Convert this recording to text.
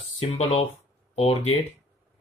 Symbol of OR gate.